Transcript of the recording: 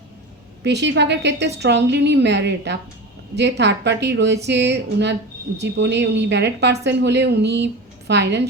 বেশিরভাগের ক্ষেত্রে স্ট্রংলি উনি ম্যারিড। যে থার্ড পার্টি রয়েছে ওনার জীবনে, উনি ম্যারিড পার্সন হলে উনি ফাইন্যান্সিয়াল।